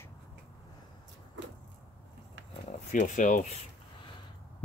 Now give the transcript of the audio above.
Fuel cells.